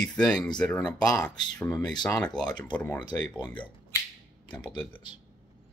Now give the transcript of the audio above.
Things that are in a box from a Masonic lodge and put them on a table and go, Temple did this.